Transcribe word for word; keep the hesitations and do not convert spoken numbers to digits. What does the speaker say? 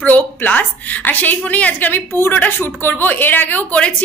Pro plus, আর সেই ফোনেই আজকে আমি পুরোটা শ্যুট করব। এর আগেও করেছি।